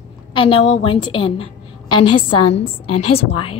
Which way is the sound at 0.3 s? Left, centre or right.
Centre.